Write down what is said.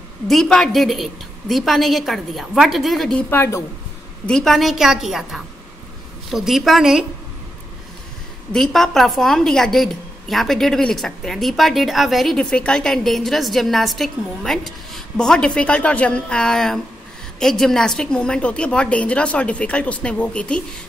Deepa did it, Deepa ने ये कर दिया। What did Deepa do? Deepa ने क्या किया था? तो दीपा परफॉर्म्ड या डिड, यहाँ पे डिड भी लिख सकते हैं। Deepa did a very difficult and dangerous gymnastic movement. बहुत डिफिकल्ट और एक जिम्नास्टिक मूवमेंट होती है, बहुत डेंजरस और डिफिकल्ट, उसने वो की थी।